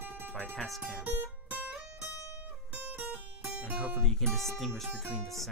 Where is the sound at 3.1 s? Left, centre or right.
Right.